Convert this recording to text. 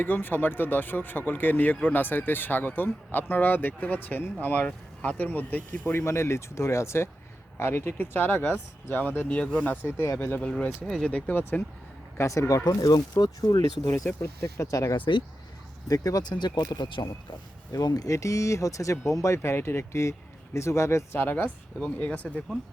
আলাইকুম সম্মানিত দর্শক, সকলকে নিয়েগ্রো নার্সারিতে স্বাগতম। আপনারা দেখতে পাচ্ছেন আমার হাতের মধ্যে কি পরিমাণে লিচু ধরে আছে। আর এটি একটি চারা গাছ যা আমাদের নিয়েগ্রো নার্সারিতে অ্যাভেলেবেল রয়েছে। এই যে দেখতে পাচ্ছেন গাছের গঠন এবং প্রচুর লিচু ধরেছে প্রত্যেকটা চারা গাছেই। দেখতে পাচ্ছেন যে কতটা চমৎকার। এবং এটি হচ্ছে যে বোম্বাই ভ্যারাইটির একটি লিচু গাছের চারা গাছ। এবং এই গাছে দেখুন।